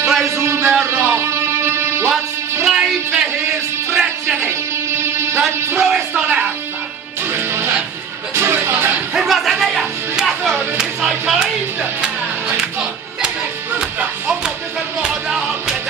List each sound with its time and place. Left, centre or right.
0.0 s music: centre
0.4 s a sound: right
0.8 s music: right
2.6 s music: centre
4.4 s music: right
5.8 s music: centre
6.2 s music: right
7.3 s music: right
9.1 s a sound: centre
13.7 s music: centre